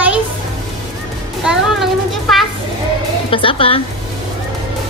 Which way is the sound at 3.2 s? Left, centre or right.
Centre.